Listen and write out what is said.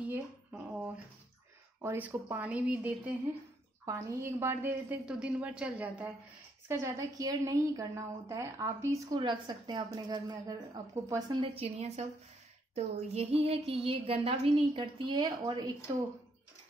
है और इसको पानी भी देते हैं, पानी एक बार दे देते हैं तो दिन भर चल जाता है। इसका ज़्यादा केयर नहीं करना होता है। आप भी इसको रख सकते हैं अपने घर में अगर आपको पसंद है चिड़िया सब। तो यही है कि ये गंदा भी नहीं करती है और एक तो।